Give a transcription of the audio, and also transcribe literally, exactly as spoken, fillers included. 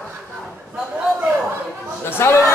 Za młodą! Za salą.